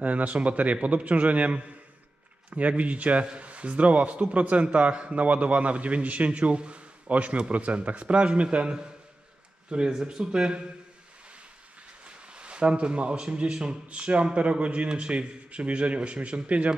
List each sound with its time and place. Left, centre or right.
0.0 s speech: right
9.7 s speech: right
12.3 s speech: right
13.8 s speech: right